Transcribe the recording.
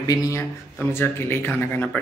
भी नहीं है, तो मुझे अकेले ही खाना खाना पड़ेगा।